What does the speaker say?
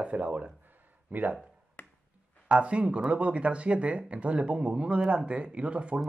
Hacer ahora. Mirad, a 5 no le puedo quitar 7, entonces le pongo un 1 delante y lo transformo.